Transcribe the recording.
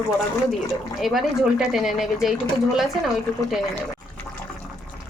বড়াগুলো দিয়ে দেবো। এবারে ঝোলটা টেনে নেবে, যেইটুকু ঝোল আছে না ওইটুকু টেনে নেবে।